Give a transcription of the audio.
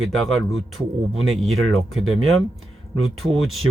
여기다가 루트 5분의 2를 넣게 되면 루트 5.